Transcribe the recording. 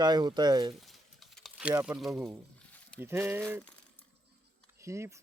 काय होत आहे ते आपण बघू. इथे ही.